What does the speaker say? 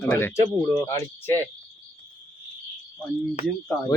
കളിച്ചേ. അഞ്ചും.